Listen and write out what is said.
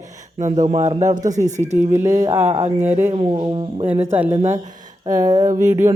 നന്ദകുമാറിൻ്റെ അവിടുത്തെ CCTVയിൽ അങ്ങേര് എന്നെ തല്ലുന്ന വീഡിയോ.